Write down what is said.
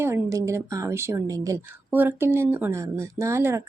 എന്തെങ്കിലും ആവശ്യമുണ്ടെങ്കിൽ ഉറക്കിൽ നിന്ന് ഉണർന്ന് 4.